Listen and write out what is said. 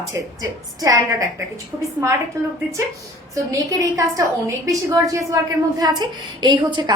আছে যে স্ট্যান্ডার্ড একটা কিছু, খুবই স্মার্ট একটা লুক দিচ্ছে। সো নেকের এই কাজটা অনেক বেশি গর্জিয়াস ওয়ার্কের মধ্যে আছে। এই হচ্ছে।